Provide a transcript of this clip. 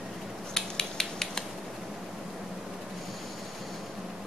(no speech)